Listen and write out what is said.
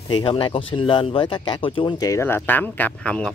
Thì hôm nay con xin lên với tất cả cô chú anh chị đó là 8 cặp hồng ngọc.